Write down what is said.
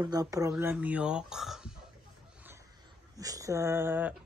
Burada problem yok. İşte.